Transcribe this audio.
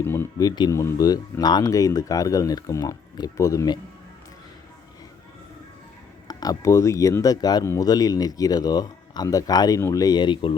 வீட்டின் முன்பு 4-5 கார்கள் நிற்குமாம் எப்போதுமே. அப்போது எந்த கார் முதலில் நிற்கிறதோ அந்த காரின் உள்ளே ஏறிக்கொள்வார்.